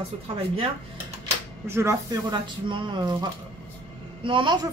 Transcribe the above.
Se travaille bien. Je la fais relativement... Normalement, je